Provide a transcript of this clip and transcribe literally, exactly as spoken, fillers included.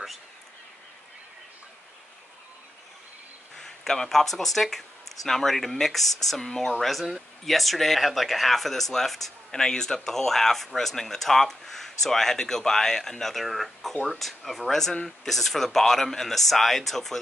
Got my popsicle stick, so now I'm ready to mix some more resin. Yesterday I had like a half of this left, and I used up the whole half resining the top, so I had to go buy another quart of resin. This is for the bottom and the sides. Hopefully